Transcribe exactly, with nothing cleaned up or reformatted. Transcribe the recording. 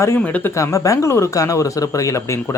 யாரையும் எடுத்துக்காம பெங்களூருக்கான ஒரு சிறப்பு ரயில் அப்படின்னு கூட.